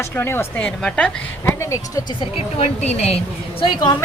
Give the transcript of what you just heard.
లోనే వస్తాయి అనమాట. అండ్ నెక్స్ట్ వచ్చేసరికి 29. సో ఈ కాంబినేషన్.